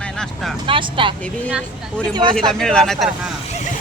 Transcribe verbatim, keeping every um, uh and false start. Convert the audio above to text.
नाही, नाश्ता. नाश्ता. ते बी पोरीमुळे हिला मिळाला नाही तर हा.